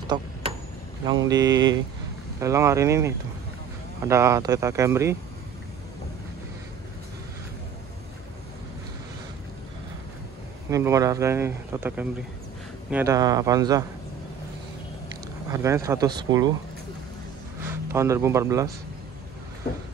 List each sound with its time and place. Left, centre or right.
0.1 s a sound: right
1.0 s speech: centre
10.7 s speech: centre
15.5 s speech: centre
17.9 s speech: centre